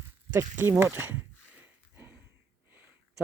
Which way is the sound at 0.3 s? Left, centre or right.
Right.